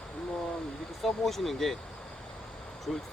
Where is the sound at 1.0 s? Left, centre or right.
Centre.